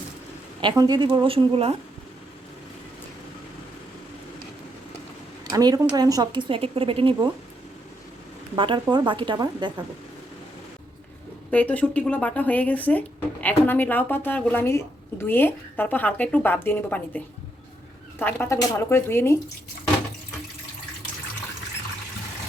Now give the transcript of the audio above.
এখন দিয়ে দিব রসুনগুলা। আমি এরকম করে আমি সব কিছু এক এক করে বেটে নিব। বাটার পর বাকিটা আবার দেখাবো। তো এই তো শুটকিগুলো বাটা হয়ে গেছে। এখন আমি লাউ পাতাগুলো আমি ধুয়ে তারপর হালকা একটু ভাপ দিয়ে নিব পানিতে। তো আগে পাতাগুলো ভালো করে ধুয়ে নিই।